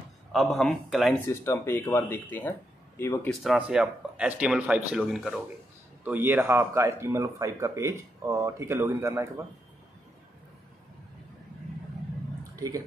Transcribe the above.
अब हम client system पे एक बार देखते हैं कि वो किस तरह से आप HTML5 से लॉगिन करोगे। तो ये रहा आपका HTML5 का पेज, और ठीक है, लॉगिन करना है एक बार, ठीक है।